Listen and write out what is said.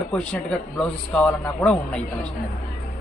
వచ్చినట్టుగా బ్లౌజెస్ కావాలన్నా కూడా ఉన్నాయి కలెక్షన్ అనేది.